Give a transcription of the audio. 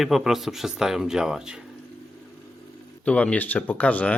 I po prostu przestają działać. Tu Wam jeszcze pokażę.